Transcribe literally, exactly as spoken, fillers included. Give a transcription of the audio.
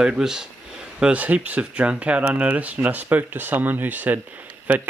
It was, there was heaps of junk out, I noticed, and I spoke to someone who said that